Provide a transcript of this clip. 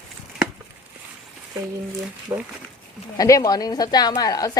ใจเย็นๆ เบิ่ง อันเด้หม้อหนึ่งเขาเจ้ามาแล้ว เอาใส่